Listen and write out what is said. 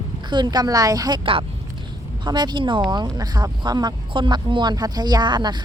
คืนกำไรให้กับ พ่อแม่พี่น้องนะคะความมักคนมักมวนพัทยานะคะ